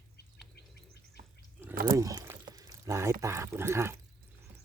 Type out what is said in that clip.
เลย หลายตาปุ่นนะคะ